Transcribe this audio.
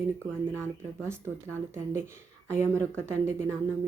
నీకు వందనాలు ప్రభా, స్తోత్రాలు తండ్రి. అయ్యా, మరొక తండ్రి దినాన్న.